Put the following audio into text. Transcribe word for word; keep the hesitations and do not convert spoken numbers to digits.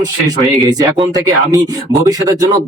শেষ হয়ে গেছে। এখন থেকে আমি ভবিষ্যতের জন্য।